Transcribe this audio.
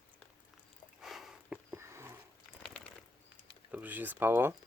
Dobrze się spało?